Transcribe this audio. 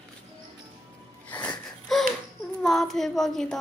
엄마 대박이다.